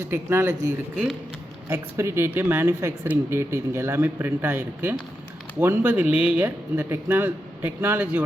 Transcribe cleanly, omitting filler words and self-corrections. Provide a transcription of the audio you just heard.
Technology இருக்குது. Expiry date, manufacturing date இதுங்க எல்லாமே பிரிண்ட் ஆகிருக்கு. 9 லேயர். இந்த டெக்னாலஜியோட.